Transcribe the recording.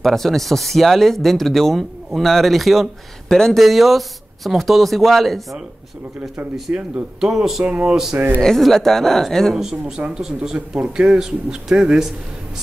Separaciones sociales dentro de una religión. Pero ante Dios somos todos iguales. Claro, eso es lo que le están diciendo. Todos somos... Esa es la Tana. Todos somos santos, entonces, ¿por qué ustedes